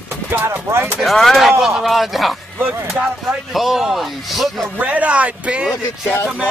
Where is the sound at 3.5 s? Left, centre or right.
Centre.